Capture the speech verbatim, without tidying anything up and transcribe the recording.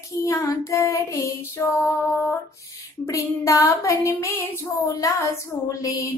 सखियां करे शोर। वृंदावन में झूला झूले।